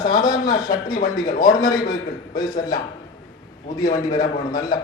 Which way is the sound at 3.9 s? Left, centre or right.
Centre.